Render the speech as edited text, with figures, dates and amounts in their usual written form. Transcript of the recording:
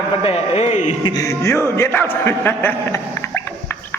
ପଟେ। ଏଇ, you get out.